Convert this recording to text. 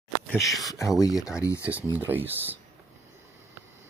كشف هوية عريس ياسمين رئيس.